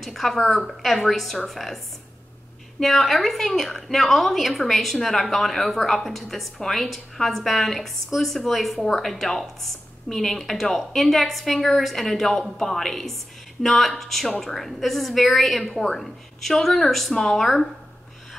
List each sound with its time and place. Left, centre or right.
0.0 s a woman's voice: centre
2.8 s a woman's voice: centre